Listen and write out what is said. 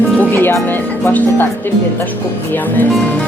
Ubijamy właśnie tak, w tym piętaszku ubijamy.